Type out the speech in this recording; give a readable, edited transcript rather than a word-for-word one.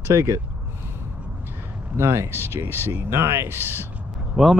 Take it. Nice, JC. Nice. Well,